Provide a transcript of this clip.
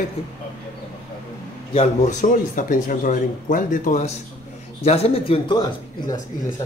Ya almorzó y está pensando a ver en cuál de todas. Ya se metió en todas y les.